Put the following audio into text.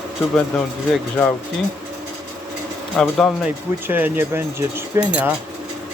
Tu będą dwie grzałki, a w dolnej płycie nie będzie trzpienia.